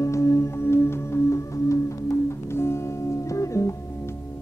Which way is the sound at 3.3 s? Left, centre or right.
Left.